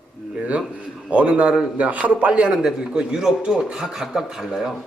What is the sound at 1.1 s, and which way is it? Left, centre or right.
A man's voice, right.